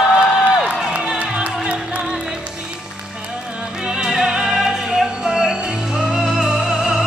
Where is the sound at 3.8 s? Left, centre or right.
Centre.